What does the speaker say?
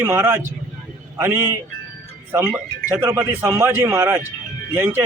महाराज आणि छत्रपती संभाजी महाराज यांच्या.